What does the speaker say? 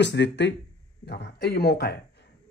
USDT، اي موقع.